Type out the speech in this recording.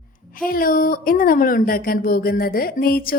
Hello, ഇന്ന് നമ്മൾ ഉണ്ടാക്കാൻ പോകുന്നത് നെയ്ച്ചോറ്.